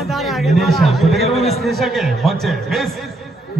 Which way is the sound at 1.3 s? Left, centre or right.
Left.